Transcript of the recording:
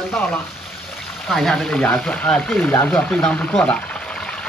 到了，看一下这个颜色，哎，这个颜色非常不错的。